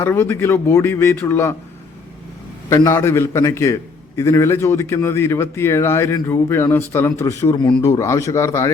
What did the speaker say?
60 kilo body വെയിറ്റുള്ള പെണ്ണാട് വിൽപ്പനയ്ക്ക്. ഇതിന് വില ചോദിക്കുന്നത് 27,000 രൂപയാണ്. സ്ഥലം തൃശ്ശൂർ മുണ്ടൂർ. ആവശ്യക്കാർ താഴെ.